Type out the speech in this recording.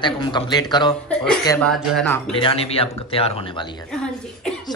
Complete करो, उसके बाद जो है ना बिरयानी भी आपको तैयार होने वाली है। हाँ जी।